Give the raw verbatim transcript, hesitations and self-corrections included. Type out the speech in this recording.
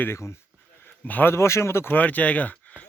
দেখুন, ভারতবর্ষের মতো ঘোরার জায়গা।